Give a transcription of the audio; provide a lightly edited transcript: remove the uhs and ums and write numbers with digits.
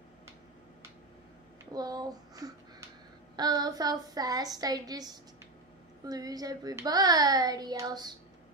Lol. I love how fast I just lose everybody else.